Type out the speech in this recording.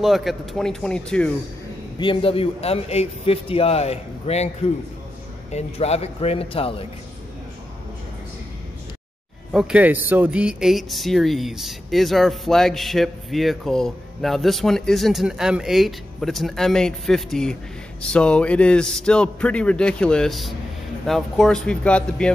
Look at the 2022 BMW M850i Gran Coupe in Dravit Grey Metallic. Okay, so the 8 Series is our flagship vehicle. Now this one isn't an M8, but it's an M850, so it is still pretty ridiculous. Now of course we've got the